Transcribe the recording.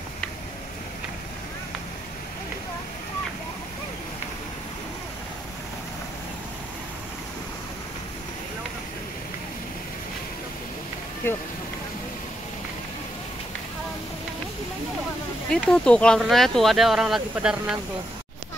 Yuk. Itu tuh kolam renangnya tuh, ada orang lagi pada renang tuh.